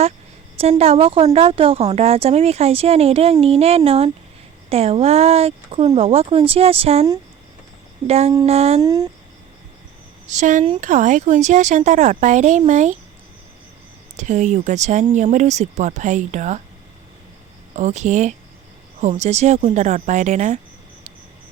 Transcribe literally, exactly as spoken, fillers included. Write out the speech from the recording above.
ฉันเดาว่าคนรอบตัวของเราจะไม่มีใครเชื่อในเรื่องนี้แน่นอน แต่ว่าคุณบอกว่าคุณเชื่อฉัน ดังนั้น ฉันขอให้คุณเชื่อฉันตลอดไปได้ไหม เธออยู่กับฉันยังไม่รู้สึกปลอดภัยอีกเหรอ โอเค ผมจะเชื่อคุณตลอดไปเลยนะ